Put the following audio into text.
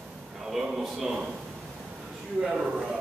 I love my son. Did you ever